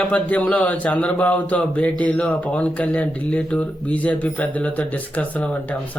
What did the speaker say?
నేపథ్యంలో చంద్రబాబుతో భేటీలో పవన్ కళ్యాణ్ ఢిల్లీ టూర్, బీజేపీ పెద్దలతో డిస్కషన్ వంటి అంశాలు.